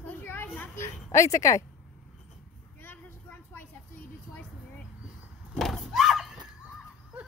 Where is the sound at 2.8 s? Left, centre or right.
Left.